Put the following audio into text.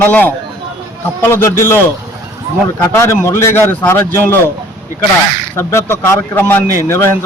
మండలం కప్పలదొడ్డిలో కటారి మురళీ గారి సారథ్యంలో ఇక్కడ సభ్యత్వ కార్యక్రమాన్ని నిర్వహించడం.